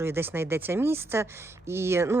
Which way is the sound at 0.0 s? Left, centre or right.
Centre.